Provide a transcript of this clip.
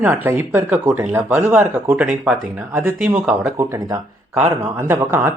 தமிழ்நாட்டில் இப்போ இருக்க கூட்டணியில் வலுவாக இருக்க கூட்டணின்னு பார்த்தீங்கன்னா அது திமுகவோட கூட்டணி தான். காரணம், அந்த பக்கம்.